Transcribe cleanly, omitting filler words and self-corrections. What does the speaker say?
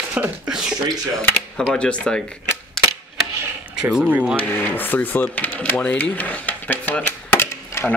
Straight show. How about just like three flip rewind? Three flip 180. Big flip. Oh, no.